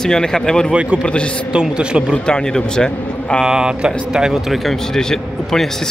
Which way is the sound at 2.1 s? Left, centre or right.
Centre.